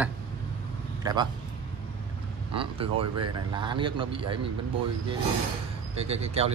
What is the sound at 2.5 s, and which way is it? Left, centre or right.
Speech, centre.